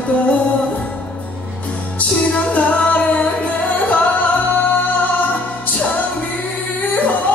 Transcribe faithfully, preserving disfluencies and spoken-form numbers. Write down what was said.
지난 날에 내가 참 미워.